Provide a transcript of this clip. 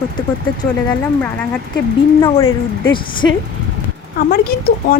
করতে করতে চলে গেলাম রানাঘাটকে বীরনগরের উদ্দেশ্যে। আমার কিন্তু।